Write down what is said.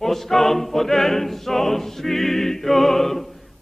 Och skam på den som sviker.